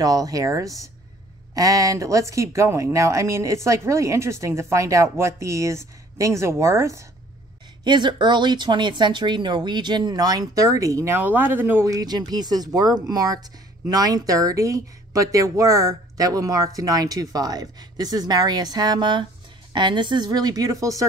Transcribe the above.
Doll hairs. And let's keep going. Now, I mean, it's like really interesting to find out what these things are worth. Here's an early 20th century Norwegian 930. Now, a lot of the Norwegian pieces were marked 930, but there were that were marked 925. This is Marius Hammer, and this is really beautiful.